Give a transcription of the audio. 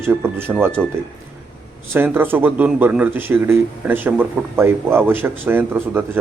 प्रदूषण वाचवते. संयंत्रासोबत दोन बर्नरची शेगडी आणि 100 फूट पाईप व आवश्यक संयंत्रसुद्धा त्याच्या.